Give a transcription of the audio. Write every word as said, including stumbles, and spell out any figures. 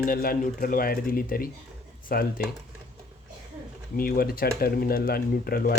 टर्मिनलला neutral wire दिली तरी चालते. मी वरच्या टर्मिनलला न्यूट्रल वायर.